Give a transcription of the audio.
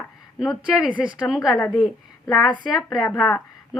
నృత్య విశిష్టము గలది. లాస్య ప్రభ.